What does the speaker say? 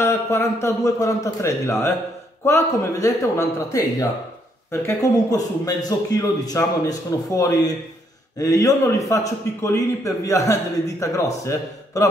42-43 di là, eh. Qua, come vedete, è un'altra teglia, perché comunque su mezzo chilo, diciamo, ne escono fuori. Io non li faccio piccolini per via delle dita grosse, però.